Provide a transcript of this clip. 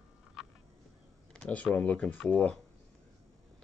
That's what I'm looking for.